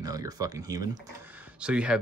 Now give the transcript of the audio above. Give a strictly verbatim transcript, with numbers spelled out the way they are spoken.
know you're fucking human. So you have